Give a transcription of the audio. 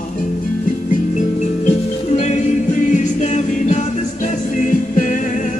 Crayfish, namin natin.